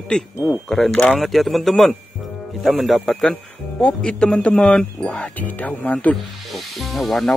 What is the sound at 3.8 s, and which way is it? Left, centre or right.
Speech, centre.